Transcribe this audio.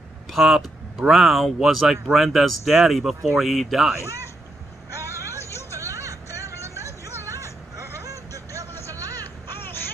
Pop Brown was like Brenda's daddy before he died. What? Uh-uh, you a lie, Pamela. Nothing. You a lie. Uh-uh, the devil is a lie. Oh,